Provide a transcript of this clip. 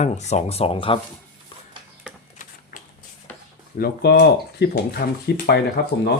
22 ครับ แล้วก็ที่ผมทำคลิปไปนะครับผมเนาะ